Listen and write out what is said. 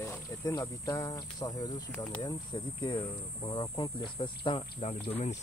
Est un habitat sahélo-soudanéen, c'est-à-dire qu'on rencontre l'espèce tant dans le domaine.